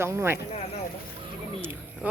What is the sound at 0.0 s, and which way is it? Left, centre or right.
Speech, right.